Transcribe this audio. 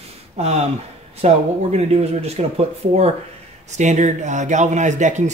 So what we're going to do is we're just going to put 4 standard galvanized decking